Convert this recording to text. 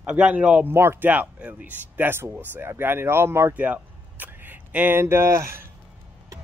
I've gotten it all marked out, at least. That's what we'll say. I've gotten it all marked out. And